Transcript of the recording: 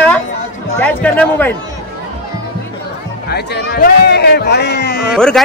Catch करना mobile. और।